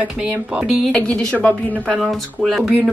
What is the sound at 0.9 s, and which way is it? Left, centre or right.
Speech, centre.